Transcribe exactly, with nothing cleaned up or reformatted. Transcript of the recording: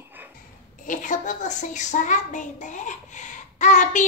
E como vocês sabem, né? A minha